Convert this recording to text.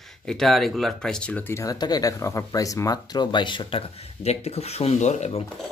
এটা regular price ছিল 3000 টাকা, এটা এখন অফার প্রাইস মাত্র 2200 টাকা। দেখতে খুব সুন্দর এবং